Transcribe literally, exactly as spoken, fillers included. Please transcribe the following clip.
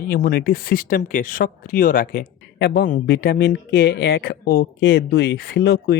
Immunity সিস্টেমকে সক্রিয় রাখে এবং ভিটামিন কে এক ও কে দুই ফিলোকুইন।